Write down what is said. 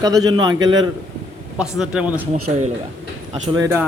কাজের জন্য আঙ্কেলের 5,000 টাকার মতো সমস্যা হয়ে গেল। আসলে এটা।